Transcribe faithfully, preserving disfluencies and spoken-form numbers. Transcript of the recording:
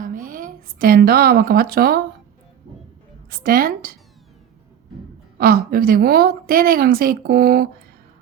다음에 stand up 아까 봤죠? stand up 이렇게 되고 than에 강세 있고.